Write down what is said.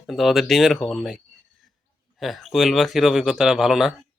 কিন্তু ওদের ডিমের খবর নাই। হ্যাঁ, কোয়েল পাখির অভিজ্ঞতাটা ভালো না।